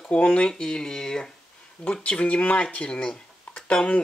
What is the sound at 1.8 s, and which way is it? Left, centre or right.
Speech, left.